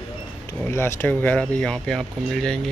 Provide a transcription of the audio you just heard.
तो इलास्टिक वगैरह भी यहाँ पे आपको मिल जाएंगी।